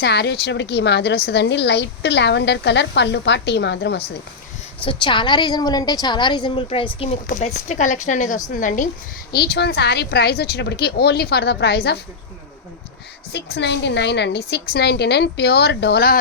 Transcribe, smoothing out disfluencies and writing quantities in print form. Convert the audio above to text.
శారీ వచ్చేటప్పటికి ఈ మాదిరి వస్తుందండి. Light lavender colour, పళ్ళు పార్ట్ ఈ మాదిరి వస్తుంది. సో చాలా రీజనబుల్ అంటే చాలా రీజనబుల్ ప్రైస్కి మీకు ఒక బెస్ట్ కలెక్షన్ అనేది వస్తుందండి. Each one sari price వచ్చేటప్పటికి only for the price of 699 అండి. 699, ప్యూర్ డోలా.